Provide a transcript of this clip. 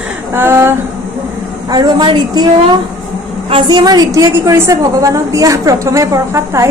আৰু আমাৰ ঋতিও আজি আমাৰ ঋতিয়ে কি কৰিছে, ভগৱানক দিয়া প্ৰথমে প্ৰসাদ তাই।